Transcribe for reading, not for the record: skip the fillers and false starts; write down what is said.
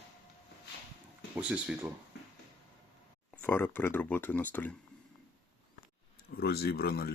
Ось і світло. Фара перед роботою на столі. Розібрана.